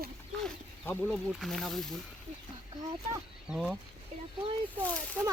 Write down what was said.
હા, બોલો બોલ, મેના ભાઈ, બોલ. કાકા હતા. હા. એટલે કોઈ તો.